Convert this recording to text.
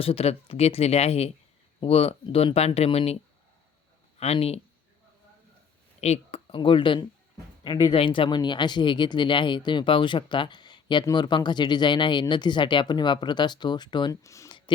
सूत्रात घेतलेले आहे व दोन पांढरे मणी आणि एक गोल्डन डिझाईनचा मणी असे हे घेतलेले आहे. तुम्ही पाहू शकता, यात मोरपंखाचे डिझाईन आहे. नथीसाठी आपण हे वापरत असतो स्टोन.